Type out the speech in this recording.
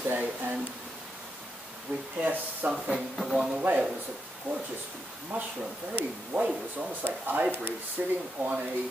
Day, and we passed something along the way. It was a gorgeous mushroom, very white. It was almost like ivory, sitting on a